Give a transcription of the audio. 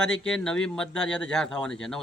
તારીખે નવી મતદાર યાદી જાહેર થવાની છે. 9.